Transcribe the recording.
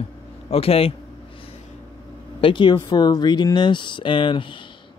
Okay. Thank you for reading this, and.